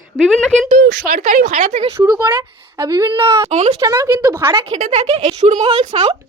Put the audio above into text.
বিভিন্ন কিন্তু সরকারি ভাড়া থেকে শুরু করে বিভিন্ন অনুষ্ঠানেও কিন্তু ভাড়া খেটে থাকে এই সুরমহল সাউন্ড।